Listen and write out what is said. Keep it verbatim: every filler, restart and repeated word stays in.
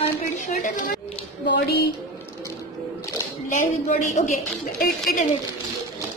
I'm pretty sure it is body, leg, body. Okay, it, it is it.